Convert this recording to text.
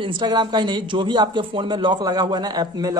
Instagram का ही नहीं, जो भी आपके फोन में लॉक लगा हुआ है ना, ऐप में।